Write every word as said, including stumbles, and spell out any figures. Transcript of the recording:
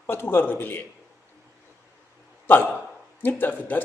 وتجر بالياء. طيب نبدأ في الدرس.